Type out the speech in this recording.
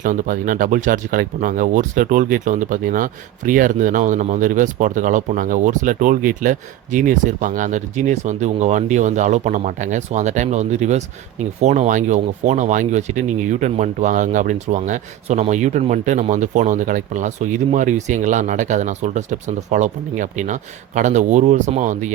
வந்து பார்த்தீங்கன்னா double charge collect பண்ணுவாங்க. ஒரு சில டோல்கேட்டில் வந்து பார்த்தீங்கன்னா ஃப்ரீயாக இருந்ததுன்னா வந்து நம்ம வந்து ரிவர்ஸ் போகிறதுக்கு அலோவ் பண்ணுவாங்க. ஒரு சில டோல்கேட்டில் ஜீனியஸ் இருப்பாங்க. அந்த ஜீனியஸ் வந்து உங்கள் வண்டியை வந்து அலோவ் பண்ண மாட்டாங்க. ஸோ அந்த டைமில் வந்து ரிவர்ஸ் நீங்கள் உங்கள் ஃபோனை வாங்கி வச்சுட்டு நீங்கள் யூட்டர்ன் பண்ணிட்டு வாங்க அப்படின்னு சொல்லுவாங்க. ஸோ நம்ம யூட்டர்ன் பண்ணிட்டு நம்ம வந்து ஃபோனை வந்து கலெக்ட் பண்ணலாம். ஸோ இது மாதிரி விஷயங்கள்லாம் நடக்காது. நான் சொல்கிற ஸ்டெப்ஸ் வந்து ஃபாலோ பண்ணீங்க அப்படின்னா. கடந்த ஒரு வருஷமாக வந்து.